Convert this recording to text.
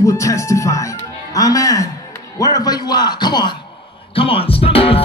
Will testify. Amen. Wherever you are, come on. Come on. Stand on your